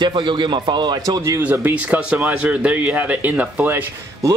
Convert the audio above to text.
Definitely go give him a follow. I told you he was a beast customizer. There you have it in the flesh.